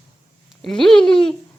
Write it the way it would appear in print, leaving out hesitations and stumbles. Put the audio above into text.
Лілії.